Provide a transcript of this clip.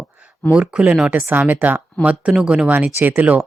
మూర్ఖుల నోట సామెత, మత్తును గొనువాని చేతిలో.